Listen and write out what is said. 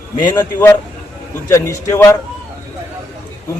मेहनतीवर, तुमच्या निष्ठेवर.